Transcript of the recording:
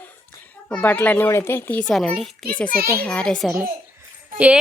బట్టలన్నీ కూడా అయితే తీసానండి. తీసేసి అయితే ఆరేసాను.